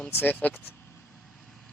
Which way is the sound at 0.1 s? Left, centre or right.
Left.